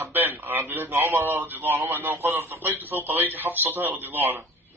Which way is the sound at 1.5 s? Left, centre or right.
Right.